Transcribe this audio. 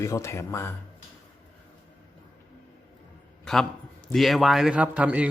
ที่เขาแถมมา ครับ DIY เลยครับทำเอง